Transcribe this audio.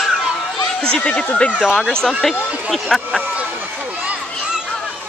Does you think it's a big dog or something? Yeah.